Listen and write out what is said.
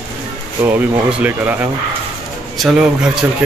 तो अभी मोमोज लेकर आया हूँ। चलो अब घर चल के।